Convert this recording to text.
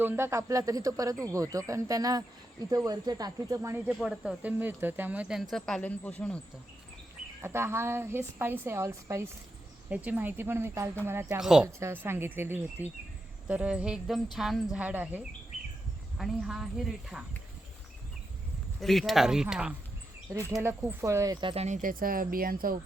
दोनदा कापला तरी तो परत उगवतो, कारण त्यांना इथं वरच्या टाकीचं पाणी जे पडतं ते मिळतं, त्यामुळे त्यांचं पालनपोषण होतं. आता हे स्पाईस आहे, ऑल स्पाईस. ह्याची माहिती पण मी काल तुम्हाला त्याबद्दलच्या सांगितलेली होती. तर हे एकदम छान झाड आहे. आणि हा आहे रिठा. रिठा, रिठा. हां, रिठ्याला खूप फळं येतात आणि त्याचा बियांचा.